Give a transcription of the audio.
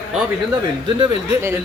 ആ പിന്നെന്താ, വലുതിന്റെ വലുത്.